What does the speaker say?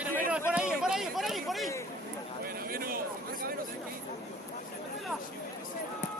Por ahí, por ahí, por ahí, por ahí.